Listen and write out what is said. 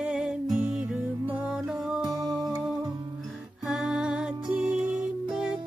見るもの。初め。